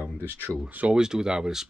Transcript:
Is true. So always do that with a